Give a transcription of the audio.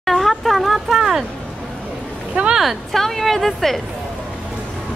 Hatan, Hatan. Come on, tell me where this is.